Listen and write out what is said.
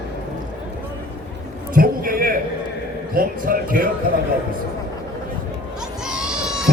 조국에게 검찰 개혁하라고 하고 있습니다.